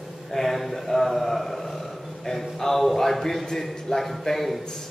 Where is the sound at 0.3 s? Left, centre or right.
Centre.